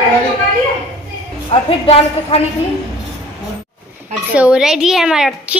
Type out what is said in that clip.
और फिर डाल के खाने के लिए। सो रेडी है हमारा।